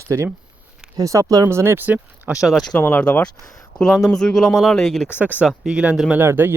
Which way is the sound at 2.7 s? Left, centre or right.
Left.